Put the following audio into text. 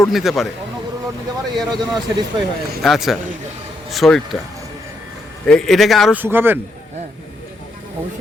নিতে পারে। অন্য গরু লোড নিতে পারে, এরও যেন স্যাটিসফাই হয়। আচ্ছা, শরীরটা এটাকে আরো শুকাবেন? হ্যাঁ।